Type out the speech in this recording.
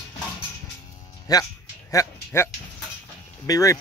Yeah, yeah, yeah. Be ready.